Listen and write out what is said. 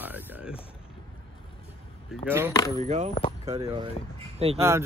Alright, guys. Here we go. Here we go. Cut it already. Thank you.